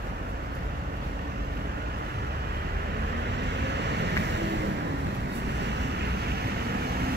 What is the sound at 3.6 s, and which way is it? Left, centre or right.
Vehicle, right.